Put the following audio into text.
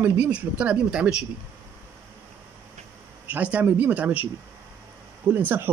بيه، مش مقتنع بيه ما تعملش بيه. مش عايز تعمل بيه ما تعملش بيه. كل إنسان حر.